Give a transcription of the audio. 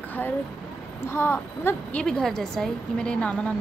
घर, हाँ मतलब ये भी घर जैसा है कि मेरे नाना नानी।